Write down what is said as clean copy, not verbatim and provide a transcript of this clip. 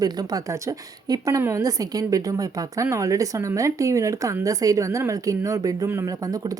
Bedroom பார்த்தாச்சு. இப்போ நம்ம வந்து செகண்ட் பெட்ரூம் போய் பார்க்கலாம். நான் ஆல்ரெடி சொன்ன மாதிரி டிவி யூனிட்க்கு அந்த சைடு வந்து நம்மளுக்கு இன்னொரு பெட்ரூம் நம்மளுக்கு வந்து கொடுத்து.